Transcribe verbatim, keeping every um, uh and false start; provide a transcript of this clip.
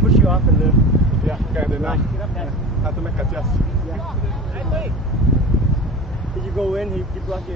Push you off a little. Yeah, okay, then I have to make adjust. Yeah. If you go in, he, he block you.